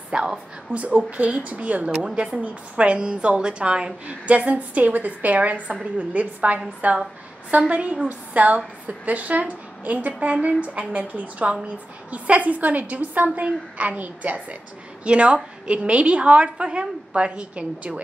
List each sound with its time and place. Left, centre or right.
0.1 s a woman's voice: centre